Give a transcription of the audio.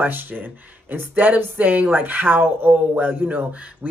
Question. Instead of saying like how, oh, well, you know, we